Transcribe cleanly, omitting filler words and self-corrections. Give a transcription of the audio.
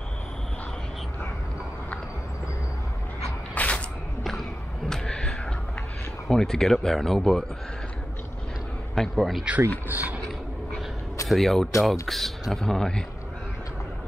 I wanted to get up there and all, but I ain't brought any treats for the old dogs, have I?